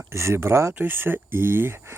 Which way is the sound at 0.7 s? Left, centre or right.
Right.